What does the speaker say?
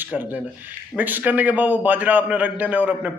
कर देना। मिक्स करने के बाद वो बाजरा आपने रख देना और अपने।